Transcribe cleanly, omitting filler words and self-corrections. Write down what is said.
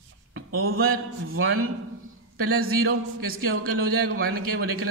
Over 1 plus 0 किसके equal हो जाएगा, 1 के। वो लिख।